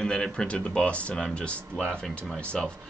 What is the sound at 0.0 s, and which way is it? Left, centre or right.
Speech, centre.